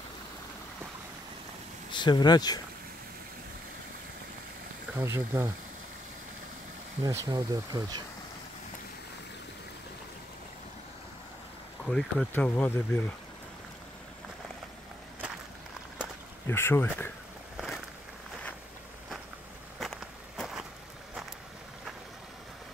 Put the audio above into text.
Se vraća. Kaže da ne sme ovde da prođe. Koliko je to vode bilo? Još uvek.